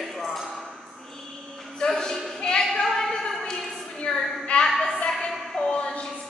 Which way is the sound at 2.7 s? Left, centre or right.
Centre.